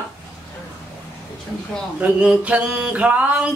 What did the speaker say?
ឈឹងខ្លង ឈឹងខ្លង។